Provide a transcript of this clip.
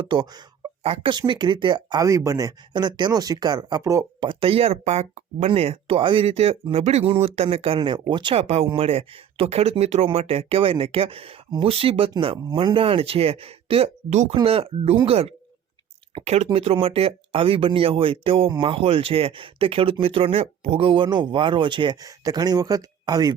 તો આકસ્મિક રીતે આવી બને અને તેનો શિકાર આપણો તૈયાર પાક બને તો આવી રીતે નબળી ગુણવત્તાને કારણે ઓછા ભાવ મળે તો ખેડૂત મિત્રો માટે કહેવાય ને કે મુસીબતના મંડાણ છે, તે દુઃખના ડુંગર ખેડૂત મિત્રો માટે આવી બન્યા હોય તેવો માહોલ છે. તે ખેડૂત મિત્રોને ભોગવવાનો વારો છે તે ઘણી વખત આવી.